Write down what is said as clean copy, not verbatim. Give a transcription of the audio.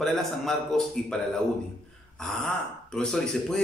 Para la San Marcos y para la UNI. Ah, profesor, ¿y se puede